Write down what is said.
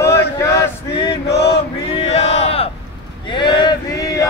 Όχι αστυνομία και.